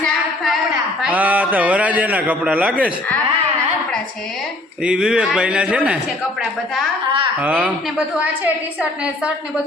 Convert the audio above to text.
હા, તો વરાજાના કપડાં લાગે છે. આ કપડા છે. એ વિવેકભાઈના છે ને? છે કપડા બધા. હા. પેન્ટ ને બધું આ છે, ટી શર્ટ ને શર્ટ ને બધું.